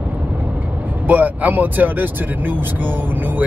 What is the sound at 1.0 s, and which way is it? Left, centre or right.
Speech, right.